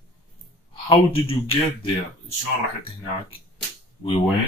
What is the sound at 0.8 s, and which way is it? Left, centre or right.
Speech, left.